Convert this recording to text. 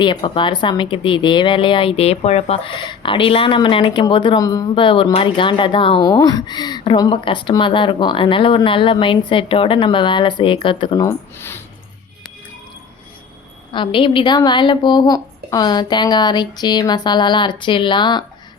எப்போ பாரு சமைக்கிறது, இதே வேலையா, இதே பொழப்பா அப்படிலாம் நம்ம நினைக்கும் போது ரொம்ப ஒரு மாதிரி காண்டாக தான் ஆகும். ரொம்ப கஷ்டமாக தான் இருக்கும். அதனால் ஒரு நல்ல மைண்ட் செட்டோடு நம்ம வேலை செய்ய கற்றுக்கணும். அப்படியே இப்படி தான் வேலை போகும். தேங்காய் அரைச்சி மசாலாலாம் அரைச்சிடலாம்.